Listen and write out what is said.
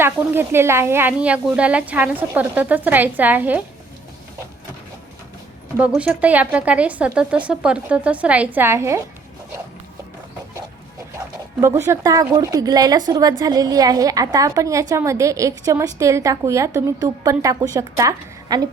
टाकून घेतलेला आहे आणि या गुळाला छान असं परततच राहायचं आहे. बघू शकता, या प्रकारे सतत असं परततच राहायचं आहे. बघू शकता, हा गूळ पिघलायला सुरुवात झालेली आहे. आता आपण याच्यामध्ये 1 चमच तेल टाकूया. तुम्ही तूप पण टाकू शकता आणि.